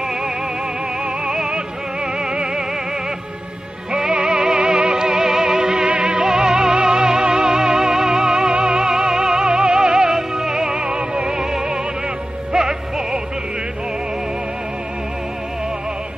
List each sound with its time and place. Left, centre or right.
1.2 s music: centre
2.3 s music: right
4.2 s music: right
5.9 s music: right
6.2 s music: centre
8.8 s music: centre
10.9 s music: right
12.5 s music: centre